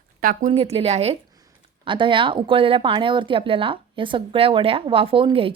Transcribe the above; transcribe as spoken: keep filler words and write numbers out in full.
टाकून घेतलेल्या आहेत. आता ह्या उकळलेल्या पाण्यावरती आपल्याला या सगळ्या वड्या वाफवून घ्यायच्या.